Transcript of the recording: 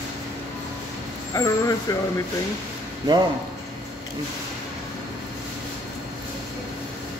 I don't really feel anything. No.